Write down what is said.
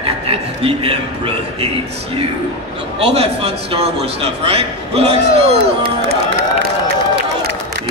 The Emperor hates you. All that fun Star Wars stuff, right? Who likes Star Wars?